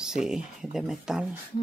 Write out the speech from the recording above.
Sí, es de metal.